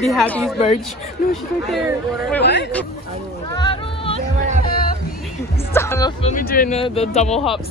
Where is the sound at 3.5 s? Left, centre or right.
Centre.